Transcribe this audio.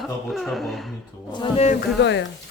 Double trouble me to watch. 저는 그거예요.